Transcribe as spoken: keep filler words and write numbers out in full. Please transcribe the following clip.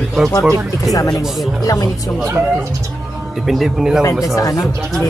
four fifty kasama ng gym. Ilang minutes yung gym? Depende po nila. Depende sa ano. Hindi.